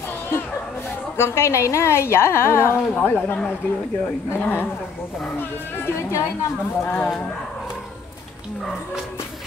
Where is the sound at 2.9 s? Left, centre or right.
Left.